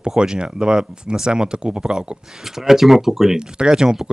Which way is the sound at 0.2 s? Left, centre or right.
Centre.